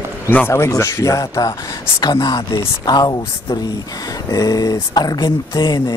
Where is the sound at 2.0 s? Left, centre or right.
Left.